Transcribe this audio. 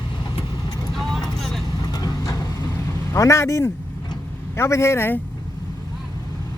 เอาหน้าดิน เอาไปเทไหน?